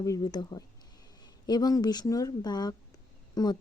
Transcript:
আবির্ভূত হয় এবং বিষ্ণুর বাক মতো।